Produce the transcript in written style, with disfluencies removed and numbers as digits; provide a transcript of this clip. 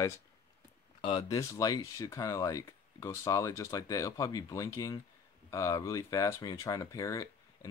Guys, this light should kind of like go solid just like that. It'll probably be blinking really fast when you're trying to pair it.